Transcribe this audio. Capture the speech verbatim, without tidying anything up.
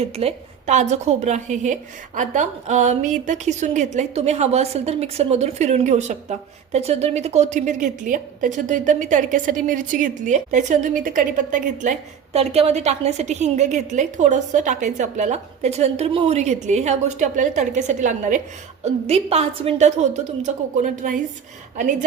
घेतले, ताजं खोबरं आहे हे. आता मी इथं खिसून घेतलं आहे, तुम्ही हवं असेल तर मिक्सरमधून फिरून घेऊ शकता. त्याच्यानंतर मी इथं कोथिंबीर घेतली आहे. त्याच्यानंतर इथं मी तडक्यासाठी मिरची घेतली आहे. त्याच्यानंतर मी इथं कढीपत्ता घेतला आहे. तडक्यामध्ये टाकण्यासाठी हिंग घेतले, थोडंसं टाकायचं आपल्याला. त्याच्यानंतर मोहरी घेतली. ह्या गोष्टी आपल्याला तडक्यासाठी लागणार आहे. अगदी पाच मिनिटात होतो तुमचा कोकोनट राईस आणि.